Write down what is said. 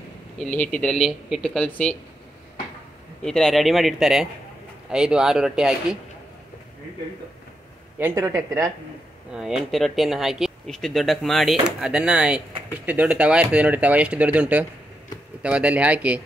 ಇಲ್ಲಿ ಹಿಟ್ಟಿದ್ರಲ್ಲಿ ಹಿಟ್ಟು ಕಲಸಿ ಈ ಥರ ರೆಡಿ ಮಾಡಿ ಇಡ್ತಾರೆ. 5-6 ರೊಟ್ಟಿ ಹಾಕಿ, 8 ರೊಟ್ಟಿ ಹಾಕ್ತೀರಾ? 8 ರೊಟ್ಟಿಯನ್ನು ಹಾಕಿ ಇಷ್ಟು ದೊಡ್ಡಕ್ಕೆ ಮಾಡಿ ಅದನ್ನು ಇಷ್ಟು ದೊಡ್ಡ ತವಾ ಇರ್ತದೆ ನೋಡಿ, ತವಾ ಎಷ್ಟು ದೊಡ್ಡದುಂಟು, ತವಾದಲ್ಲಿ ಹಾಕಿ.